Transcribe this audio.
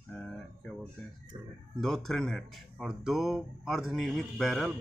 क्या बोलते हैं, दो थ्रेनेट और दो अर्धनिर्मित बैरल।